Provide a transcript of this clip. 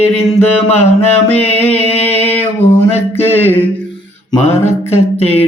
தெரிந்த மனமே உனக்கு மறக்க.